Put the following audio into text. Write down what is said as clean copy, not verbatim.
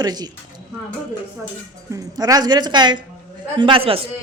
भगरीची. हा, भगरे, सॉरी. राजगिऱ्याचं काय? बस बस.